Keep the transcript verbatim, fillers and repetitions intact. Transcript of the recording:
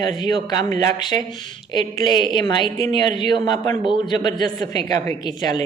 અરજીઓ કામ લાગશે, એટલે એ માહિતીની અરજીઓમાં પણ બહુ જબરજસ્ત ફેંકાફેંકી ચાલે.